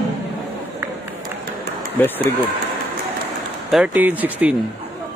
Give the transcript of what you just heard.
Best Rigo. 13-16.